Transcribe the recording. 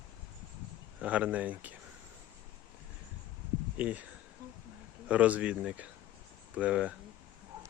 Гарненькі. І розвідник пливе.